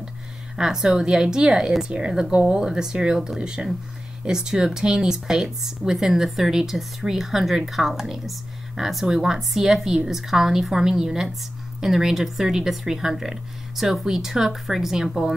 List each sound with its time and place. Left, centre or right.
0.6 s speech: centre